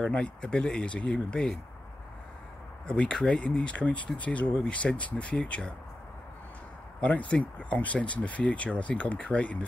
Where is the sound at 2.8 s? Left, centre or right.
Centre.